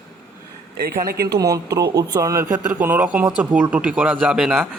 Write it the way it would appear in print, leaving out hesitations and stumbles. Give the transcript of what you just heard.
এইখানে কিন্তু মন্ত্র উচ্চারণের ক্ষেত্রে কোনো রকম হচ্ছে ভুল ত্রুটি করা যাবে না।